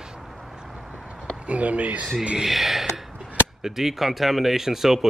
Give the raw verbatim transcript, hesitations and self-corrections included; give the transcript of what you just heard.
Let me see. The decontamination soap.